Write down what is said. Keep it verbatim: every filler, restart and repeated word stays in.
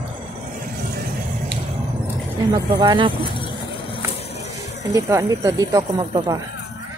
Ay, magbaba na ako. Andito, andito, dito ako magbaba.